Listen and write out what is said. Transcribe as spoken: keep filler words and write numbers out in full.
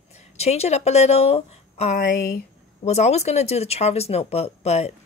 Change it up a little. I was always gonna do the Traveler's Notebook, but